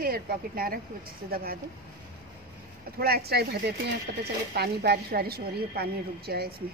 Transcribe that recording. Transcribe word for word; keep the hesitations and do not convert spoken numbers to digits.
Air pocket ना रहे, खूब अच्छे से दबा दो। और थोड़ा एक्स्ट्रा ही भर देते हैं, पता चले पानी बारिश वारिश हो रही है, पानी रुक जाए इसमें।